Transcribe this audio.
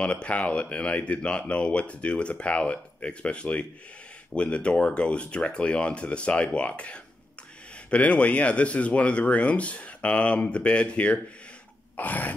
On a pallet, and I did not know what to do with a pallet, especially when the door goes directly onto the sidewalk. But anyway, yeah, this is one of the rooms. The bed here.